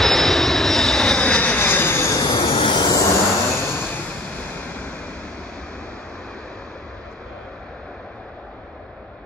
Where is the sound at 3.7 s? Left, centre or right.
Left.